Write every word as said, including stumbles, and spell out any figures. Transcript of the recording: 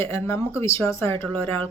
നമുക്ക് വിശ്വാസമായിട്ടുള്ള ഒരാൾ.